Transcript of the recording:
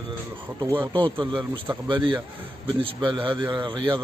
الخطوات المستقبلية بالنسبة لهذه الرياضة.